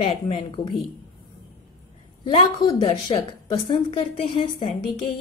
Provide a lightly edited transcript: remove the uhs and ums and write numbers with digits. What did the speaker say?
पैडमैन को भी। लाखों दर्शक पसंद करते हैं सैंडी के।